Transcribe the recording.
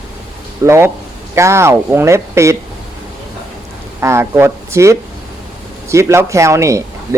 ลบ 9 วงเล็บปิด กด shift shift แล้ว cal นี่